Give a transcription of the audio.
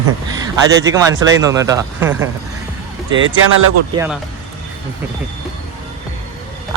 ആ ചേച്ചിക്ക് മനസ്സിലായി തോന്നുന്നു കേട്ടോ. ചേച്ചിയാണല്ലോ കുട്ടിയാണോ?